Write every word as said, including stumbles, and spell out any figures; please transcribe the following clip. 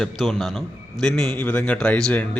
చెప్తూ ఉన్నాను. దీన్ని ఈ విధంగా ట్రై చేయండి.